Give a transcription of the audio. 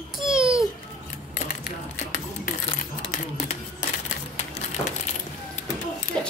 Key.